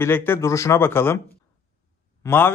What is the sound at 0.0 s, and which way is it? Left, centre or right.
A man's voice, left.